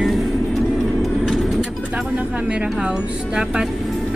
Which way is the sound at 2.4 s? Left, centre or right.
Centre.